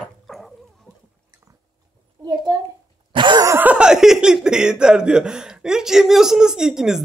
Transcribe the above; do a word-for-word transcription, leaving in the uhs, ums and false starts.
Yeter. Elif de yeter diyor. Hiç yemiyorsunuz ki ikiniz.